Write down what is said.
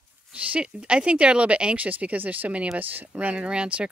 I think they're a little bit anxious because there's so many of us running around circling.